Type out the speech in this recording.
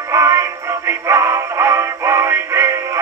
Lines will be round her boys in.